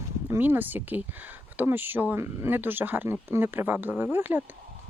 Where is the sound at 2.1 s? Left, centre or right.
Right.